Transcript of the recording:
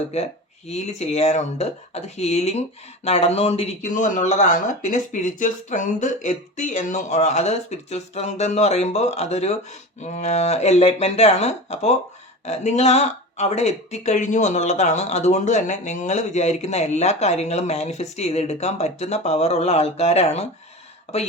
ഒക്കെ ഹീൽ ചെയ്യാനുണ്ട്. അത് ഹീലിംഗ് നടന്നുകൊണ്ടിരിക്കുന്നു എന്നുള്ളതാണ്. പിന്നെ സ്പിരിച്വൽ സ്ട്രെങ്ത് എത്തി എന്നും, അത് സ്പിരിച്വൽ സ്ട്രെങ്ത് എന്ന് പറയുമ്പോൾ അതൊരു എൻലൈറ്റ്മെന്റ് ആണ്. അപ്പോൾ നിങ്ങൾ അവിടെ എത്തിക്കഴിഞ്ഞു എന്നുള്ളതാണ്. അതുകൊണ്ട് തന്നെ നിങ്ങൾ വിചാരിക്കുന്ന എല്ലാ കാര്യങ്ങളും മാനിഫെസ്റ്റ് ചെയ്തെടുക്കാൻ പറ്റുന്ന പവറുള്ള ആൾക്കാരാണ്. അപ്പോൾ.